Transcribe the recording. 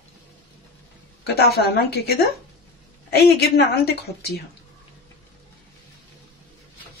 قطع فلامنك كده، اي جبنه عندك حطيها.